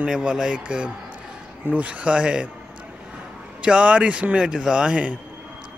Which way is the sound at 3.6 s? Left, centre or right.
Centre.